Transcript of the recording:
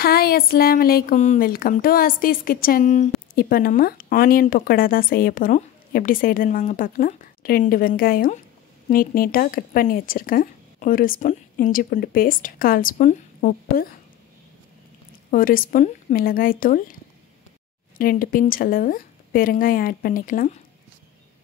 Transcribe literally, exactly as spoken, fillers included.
Hi, அஸ்ஸலாமு அலைக்கும். Welcome to Asfi's kitchen. இப்போ நம்ம ஆனியன் பக்கோடா தான் செய்ய போகிறோம். எப்படி செய்கிறதுன்னு வாங்க பார்க்கலாம். ரெண்டு வெங்காயம் நீட் நீட்டாக கட் பண்ணி வச்சுருக்கேன். ஒரு ஸ்பூன் இஞ்சி பூண்டு பேஸ்ட், கால் ஸ்பூன் உப்பு, ஒரு ஸ்பூன் மிளகாய்த்தூள், ரெண்டு பிஞ்ச் அளவு பெருங்காயம் ஆட் பண்ணிக்கலாம்.